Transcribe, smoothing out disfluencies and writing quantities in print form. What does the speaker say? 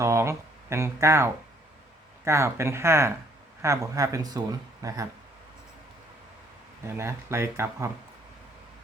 2เป็น 9 9 เป็น 5 5บวก5เป็น 0 นะครับ เดี๋ยวนะไล่กลับครับ